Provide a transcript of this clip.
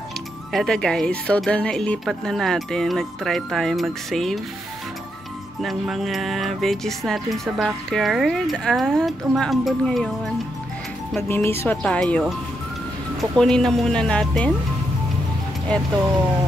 Eto guys, so dahil nailipat na natin, nag-try tayo mag-save ng mga veggies natin sa backyard at umaambon ngayon. Magmimiswa tayo. Kukunin na muna natin. Eto.